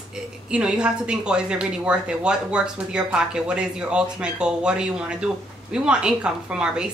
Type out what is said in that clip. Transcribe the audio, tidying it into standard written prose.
You know, you have to think, oh, is it really worth it? What works with your pocket? What is your ultimate goal? What do you want to do? We want income from our base.